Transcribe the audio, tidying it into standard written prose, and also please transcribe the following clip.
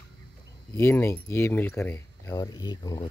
ये नहीं, ये मिलकर है और ये गंगोत्री।